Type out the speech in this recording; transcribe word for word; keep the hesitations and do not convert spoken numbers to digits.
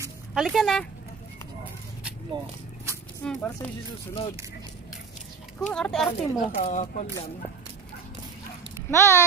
Halika na. Mo. Hmm. Para sa'yo siya susunod. Kung arte-arte mo. Naka-call lang. Nice!